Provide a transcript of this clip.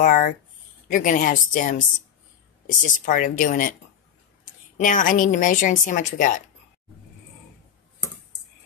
Are, you're going to have stems. It's just part of doing it. Now I need to measure and see how much we got.